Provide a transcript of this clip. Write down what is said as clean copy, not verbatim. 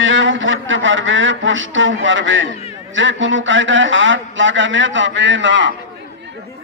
পড়তে পারবে, বসতেও পারবে, যে কোনো কায়দায় হাত লাগানো যাবে না।